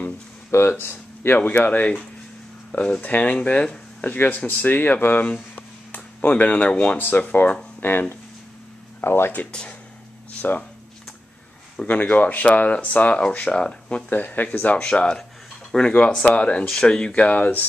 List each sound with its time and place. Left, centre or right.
0.5 s speech: left
1.4 s speech: left
7.0 s speech: left
9.0 s speech: left
10.4 s speech: left
11.8 s speech: left
14.1 s speech: left
14.8 s speech: centre
16.6 s speech: centre
17.0 s speech: left